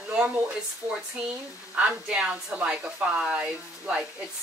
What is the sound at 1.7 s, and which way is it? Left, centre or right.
Speech, centre.